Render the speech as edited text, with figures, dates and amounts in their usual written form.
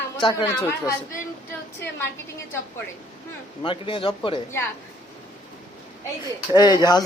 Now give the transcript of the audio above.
চাকরানি চরিত্র আছে। হাজবেন্ড হচ্ছে মার্কেটিং এ জব করে। মার্কেটিং এ জব করে। ইয়া, এই যে। এই যে।